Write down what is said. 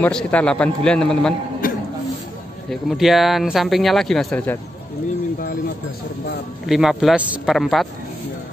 Umur sekitar 8 bulan teman-teman. Ya, kemudian sampingnya lagi Mas Derajat. Ini minta 15 per 4. 15 per 4. Ya.